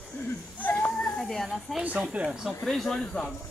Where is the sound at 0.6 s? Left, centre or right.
Left.